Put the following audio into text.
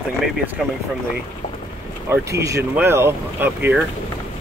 Maybe it's coming from the artesian well up here.